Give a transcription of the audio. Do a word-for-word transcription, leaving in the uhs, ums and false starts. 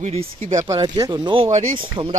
Risky ব্যাপার আছে, তো নো ওয়ারিস, আমরা।